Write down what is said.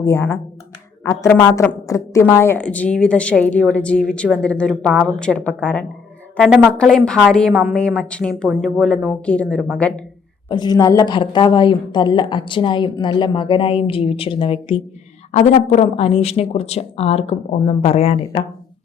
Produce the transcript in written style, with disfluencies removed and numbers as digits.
ാണ്. അത്രമാത്രം കൃത്യമായ ജീവിത ശൈലിയോടെ ജീവിച്ചു വന്നിരുന്നൊരു പാവം ചെറുപ്പക്കാരൻ, തന്റെ മക്കളെയും ഭാര്യയെയും അമ്മയെയും അച്ഛനെയും പൊന്നുപോലെ നോക്കിയിരുന്നൊരു മകൻ, ഒരു നല്ല ഭർത്താവായും നല്ല അച്ഛനായും നല്ല മകനായും ജീവിച്ചിരുന്ന വ്യക്തി. അതിനപ്പുറം അനീഷിനെക്കുറിച്ച് ആർക്കും ഒന്നും പറയാനില്ല.